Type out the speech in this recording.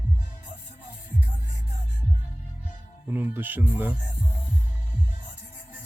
Bunun dışında.